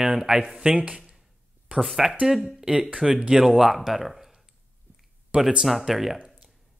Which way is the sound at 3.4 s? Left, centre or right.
Centre.